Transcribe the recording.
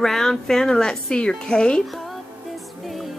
Round, Finn, and let's see your cape.